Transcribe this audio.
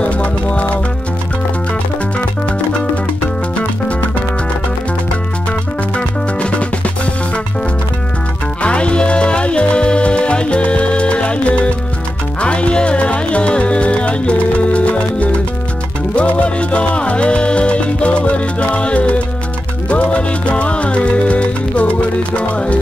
Mọnụmọ. Aye, aye, aye, aye, aye, aye, aye, aye. Ngoweri dán aye, ngoweri dán aye, ngoweri dán aye, ngoweri dán aye.